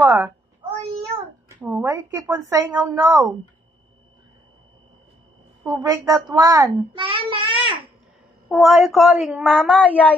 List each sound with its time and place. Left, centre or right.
0.0 s a child's voice: centre
1.1 s a sound: centre
2.5 s a child's voice: centre
5.6 s a child's voice: centre
8.5 s speech: centre